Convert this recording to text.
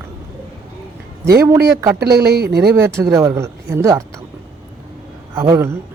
தேவனுடைய கட்டளைகளை நிறைவேற்றுகிறவர்கள் என்று அர்த்தம். அவர்கள்.